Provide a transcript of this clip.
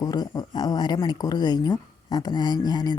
അരമണിക്കൂർ കഴിഞ്ഞു. അപ്പോൾ ഞാൻ.